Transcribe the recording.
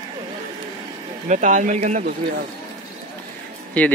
मैं ताजमहल के अंदर घुस गया। ये।